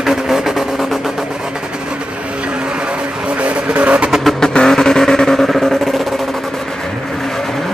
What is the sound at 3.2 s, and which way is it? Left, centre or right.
Vehicle, right.